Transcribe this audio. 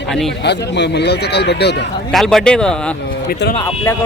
आणि आज मल्हारचा काल बड्डे होता. काल बड्डे. मित्रांनो, आपल्याकडं.